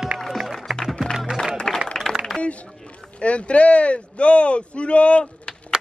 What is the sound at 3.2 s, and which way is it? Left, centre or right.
Speech, left.